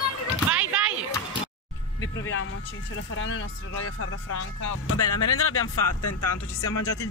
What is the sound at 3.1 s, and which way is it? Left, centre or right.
Speech, left.